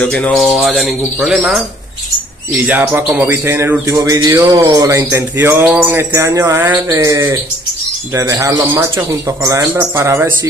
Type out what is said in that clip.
Que no haya ningún problema. Y ya, pues como visteis en el último vídeo, la intención este año es de dejar los machos juntos con las hembras para ver si